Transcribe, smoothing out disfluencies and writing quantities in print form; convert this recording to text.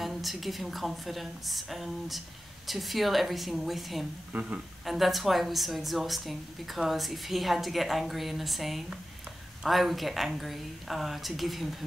And to give him confidence and to feel everything with him. And that's why it was so exhausting, because if he had to get angry in a scene, I would get angry to give him permission.